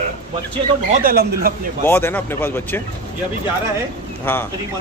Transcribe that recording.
बच्चे तो बहुत है अल्हम्दुलिल्लाह अपने पास। बहुत है ना अपने पास बच्चे। ये अभी 11 है। हाँ।